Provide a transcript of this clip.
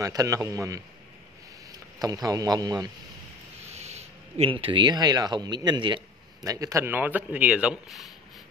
Thân hồng hồng hồng hồng Uyên Thủy hay là hồng mỹ nhân gì đấy. Đấy, cái thân nó rất là giống.